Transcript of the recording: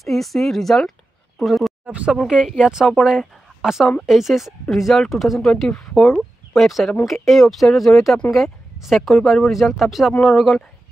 SEC result। তাৰপিছত আপোনালোকে ইয়াত চাব পাৰে Assam HS result 2024 website। আপোনালোকে এই ৱেবছাইটৰ জৰিয়তে আপোনালোকে চেক কৰিব পাৰিব ৰিজাল্ট। তাৰপিছত আপোনাৰ হৈ গ'ল।